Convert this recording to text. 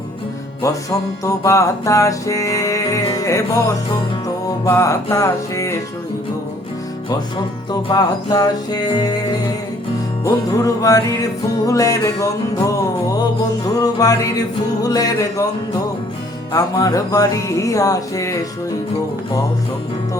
বসন্ত বাতাসে, বসন্ত বাতাসে সইগ বসন্ত বাতাসে। বন্ধুর বাড়ির ফুলের গন্ধ, বন্ধুর বাড়ির ফুলের গন্ধ আমার বাড়ি আসে সইগ বসন্ত।